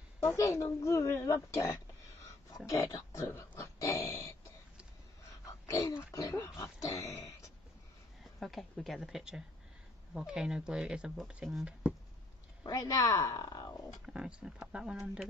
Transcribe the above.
Volcano glue erupted. Volcano glue erupted. Volcano glue erupted. Okay, we get the picture. The volcano glue is erupting. Right now. I'm just going to pop that one under.